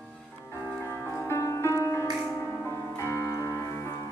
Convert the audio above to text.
(no speech)